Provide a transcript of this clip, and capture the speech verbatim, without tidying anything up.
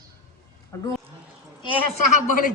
એ સા બળી.